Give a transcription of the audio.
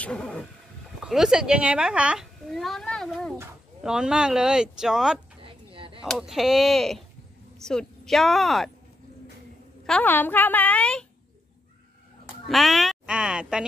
รู้สึกยังไงบ้างคะ ร้อนมากเลย ร้อนมากเลยจอร์ดโอเค สุดยอด ข้าวหอมเข้าไหม มา ตอนนี้